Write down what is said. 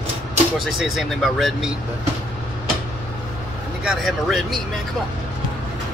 Of course, they say the same thing about red meat, but you gotta have my red meat, man. Come on.